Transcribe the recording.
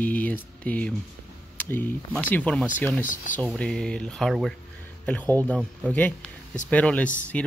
Y más informaciones sobre el hardware, el hold down, ok. Espero les sirva.